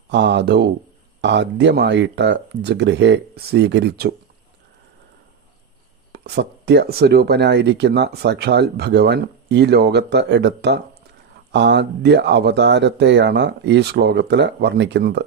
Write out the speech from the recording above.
ആദൗ ആദ്യമായിട്ട് ജഗൃഹേ സ്വീകരിച്ചു. സത്യസ്വരൂപനായിരിക്കുന്ന സാക്ഷാൽ ഭഗവാൻ ഈ ലോകത്ത് എടുത്ത ആദ്യ അവതാരത്തെയാണ് ഈ ശ്ലോകത്തിൽ വർണ്ണിക്കുന്നത്.